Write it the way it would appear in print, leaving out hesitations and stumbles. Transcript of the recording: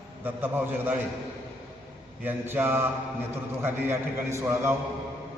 दत्ताभाऊ जगदाळे यांच्या नेतृत्वाखाली या ठिकाणी सोळागाव.